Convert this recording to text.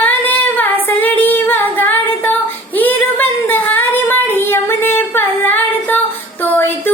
વાસલડી વગાડતો, હીરબંધ હારી માડી અમને પલાળતો, તોય તું.